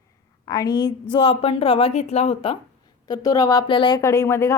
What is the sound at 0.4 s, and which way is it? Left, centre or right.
A woman's voice, centre.